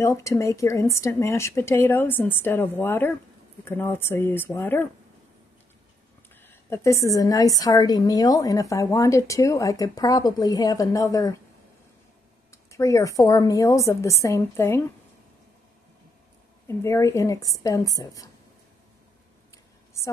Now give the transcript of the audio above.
Milk to make your instant mashed potatoes instead of water. You can also use water. But this is a nice hearty meal, and if I wanted to, I could probably have another 3 or 4 meals of the same thing, and very inexpensive. So.